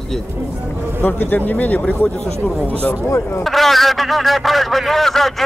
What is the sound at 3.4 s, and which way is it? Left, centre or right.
A man's voice, centre.